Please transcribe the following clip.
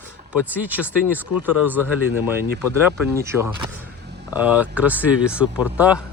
По цій частині скутера взагалі немає ні подряпин, нічого. Красиві супорта.